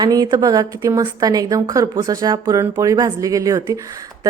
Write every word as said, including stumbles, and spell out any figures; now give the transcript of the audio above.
आणि इथं बघा किती मस्त आणि एकदम खरपूस अशा पुरणपोळी भाजली गेली होती. तर.